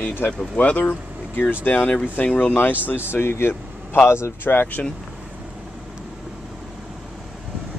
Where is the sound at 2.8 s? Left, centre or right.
Left.